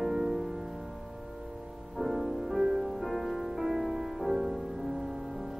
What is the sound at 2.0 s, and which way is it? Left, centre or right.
Music, centre.